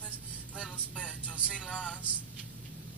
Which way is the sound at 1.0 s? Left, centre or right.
Left.